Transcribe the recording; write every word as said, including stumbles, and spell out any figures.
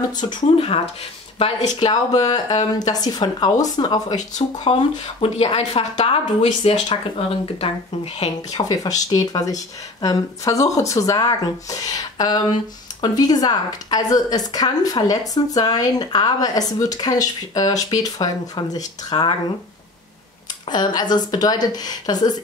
Zu tun hat. Weil ich glaube, ähm, dass sie von außen auf euch zukommt und ihr einfach dadurch sehr stark in euren Gedanken hängt. Ich hoffe, ihr versteht, was ich ähm, versuche zu sagen. Ähm, und wie gesagt, also es kann verletzend sein, aber es wird keine Sp- äh, Spätfolgen von sich tragen. Ähm, also es bedeutet, das ist